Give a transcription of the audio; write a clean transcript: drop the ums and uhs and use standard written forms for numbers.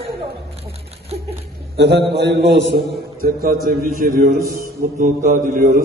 Efendim hayırlı olsun. Tekrar tebrik ediyoruz. Mutluluklar diliyoruz.